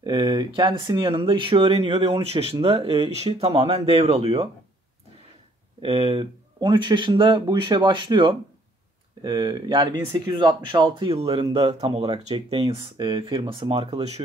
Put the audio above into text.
Kendisinin yanında işi öğreniyor ve 13 yaşında işi tamamen devralıyor. 13 yaşında bu işe başlıyor. Yani 1866 yıllarında tam olarak Jack Daniel's firması markalaşıyor.